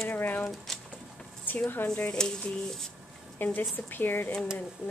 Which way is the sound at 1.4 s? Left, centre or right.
Left.